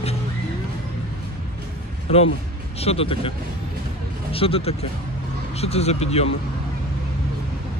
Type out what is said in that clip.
Рома, що то таке? Що то таке? Що це за підйоми?